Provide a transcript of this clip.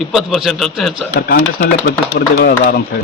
20% ಅಷ್ಟು ಹೆಚ್ಚು. ಸರ್, ಕಾಂಗ್ರೆಸ್ನಲ್ಲೇ ಪ್ರತಿಸ್ಪರ್ಧಿಗಳು ಅದಾರ ಅಂತ ಹೇಳಿ.